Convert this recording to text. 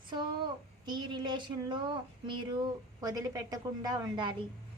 So ఈ రిలేషన్లో మీరు వదిలిపెట్టకుండా ఉండాలి.